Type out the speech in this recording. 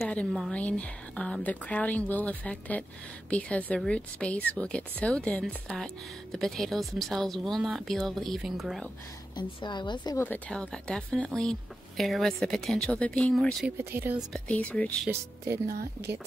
That in mind, the crowding will affect it because the root space will get so dense that the potatoes themselves will not be able to even grow. And so I was able to tell that definitely there was the potential of being more sweet potatoes, but these roots just did not get.